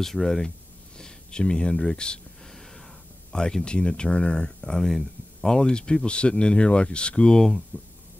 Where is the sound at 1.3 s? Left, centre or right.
Left.